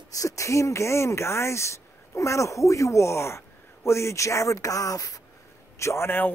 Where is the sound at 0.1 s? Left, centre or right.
Left.